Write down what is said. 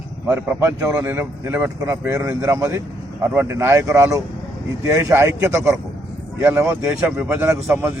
మరి ప్రపంచంలో నిలబెట్టుకున్న పేరు ఇందిరమ్మది. అటువంటి నాయకురాలు ఈ దేశ ఐక్యత కొరకు, ఇవాళేమో దేశం విభజనకు సంబంధించి.